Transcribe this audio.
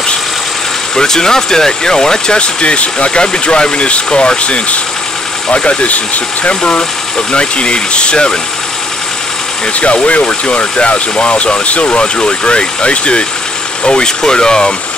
But it's enough that, you know, when I tested this, like I've been driving this car since, I got this in September of 1987, and it's got way over 200,000 miles on it. It still runs really great. I used to always put